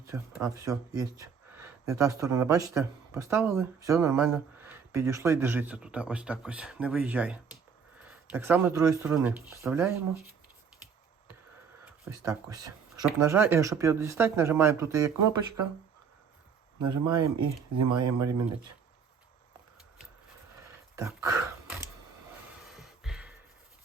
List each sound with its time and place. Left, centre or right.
0.0 s speech: centre
11.9 s speech: centre
16.8 s speech: right
17.7 s speech: right
20.7 s a sound: centre
23.0 s a sound: centre